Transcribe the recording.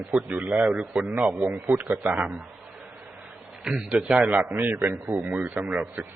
พุทธอยู่แล้ว หรือคนนอกวงพุทธก็ตาม จะใช้หลักนี้เป็นคู่มือสำหรับศึก